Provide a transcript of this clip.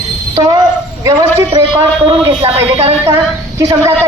तो व्यवस्थित रेकॉर्ड करून घेतला पाहिजे. कारण का की समजा आता.